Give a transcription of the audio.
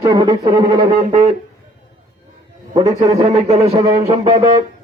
ফটিকছড়ি উপজেলা বিএনপির ফটিকছড়ি শ্রমিক দলের সাধারণ সম্পাদক।